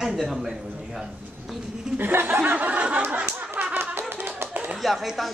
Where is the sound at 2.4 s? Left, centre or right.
Right.